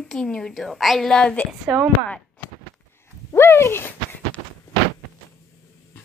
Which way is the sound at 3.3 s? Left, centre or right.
Left.